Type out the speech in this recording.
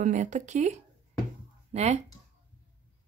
Aqui, né?